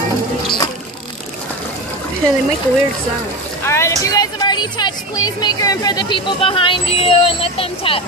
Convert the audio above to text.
Yeah, they make a weird sound. All right, if you guys have already touched, please make room for the people behind you and let them touch.